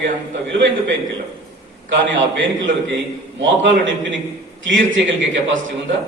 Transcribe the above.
అంత విలువైంది pain killer. కానీ ఆ పెయిన్ కిల్లర్ కి మోకాలు నొప్పిని క్లియర్ చేయగలిగే కెపాసిటీ ఉందా?